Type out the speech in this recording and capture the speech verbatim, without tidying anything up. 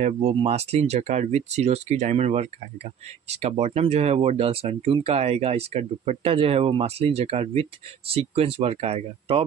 वो muslin jacquard with Swarovski diamond work आएगा। इसका बॉटम जो है वो डल संटून का आएगा। इसका दुपट्टा जो है वो muslin jacquard with sequence work आएगा। टॉप।